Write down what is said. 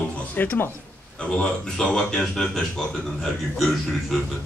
Olmasın. Etimad. Əvvəla Müsavat Gənclər Təşkilatı ilə hər gün görüşürük, söhbət.